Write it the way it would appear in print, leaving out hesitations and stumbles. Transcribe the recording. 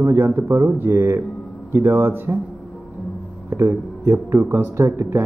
তোমরা জানতে পারো যে কি দেওয়া আছে। এটা you have to construct a.